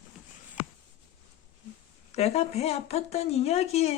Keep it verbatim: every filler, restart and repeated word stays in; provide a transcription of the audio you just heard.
내가 배 아팠던 이야기예요.